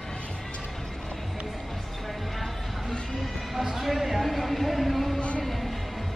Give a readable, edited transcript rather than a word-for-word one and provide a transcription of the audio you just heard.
Australia.